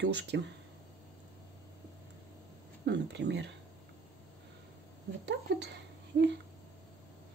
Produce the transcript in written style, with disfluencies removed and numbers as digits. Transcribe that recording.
Тюшки. Ну, например, вот так вот. И